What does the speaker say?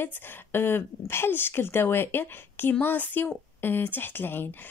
بحال شكل دوائر كيماسيو تحت العين.